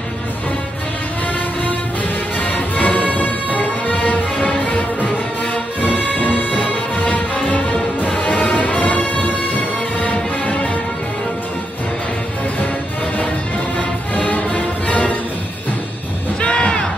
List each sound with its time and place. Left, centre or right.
2.4 s music: left
5.5 s music: left
13.7 s music: left
16.3 s music: left